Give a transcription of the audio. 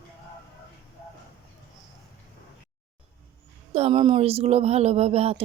তো আমার মরিচগুলো ভালোভাবে হাতে।